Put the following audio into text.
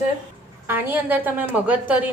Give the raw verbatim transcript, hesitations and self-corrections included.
આની અંદર તમે મગજતરી.